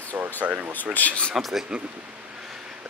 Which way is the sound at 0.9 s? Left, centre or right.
Left.